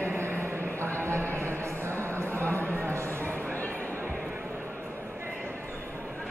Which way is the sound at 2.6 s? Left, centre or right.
Left.